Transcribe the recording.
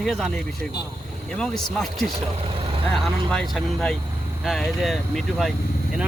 থেকে জানে এই বিষয়গুলো, এবং স্মার্ট কৃষক। হ্যাঁ, আনন্দ ভাই, শামীম ভাই, হ্যাঁ, এই যে মিটু ভাই, এনারা।